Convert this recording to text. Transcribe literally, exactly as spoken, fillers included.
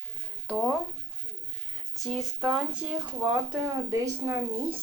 То ці станції хватить десь на місяць.